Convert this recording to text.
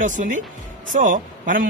వస్తుంది. సో మనం.